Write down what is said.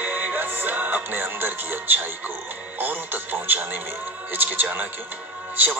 अपने अंदर की अच्छाई को औरों तक पहुंचाने में हिचकिचाना क्यों? जब।